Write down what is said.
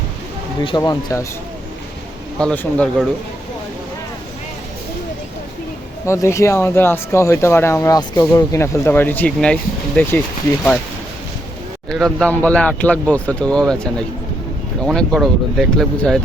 250। ভালো সুন্দর গরু। ও দেখি আমাদের আজকেও হইতে পারে, আমরা আজকেও গরু কিনে ফেলতে পারি, ঠিক নাই, দেখি কি হয়। এটার দাম বলে 8 লাখ বলছে, তবুও বেচে নাই। এটা অনেক বড় গরু, দেখলে বোঝা।